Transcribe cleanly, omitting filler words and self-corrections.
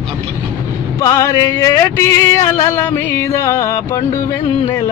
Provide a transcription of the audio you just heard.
పారే ఏటి అలల మీద పండు వెన్నెల.